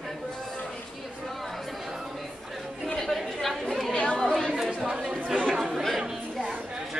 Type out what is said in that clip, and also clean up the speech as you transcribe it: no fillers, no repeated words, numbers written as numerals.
Peanut butter jelly, banana muffins, chocolate.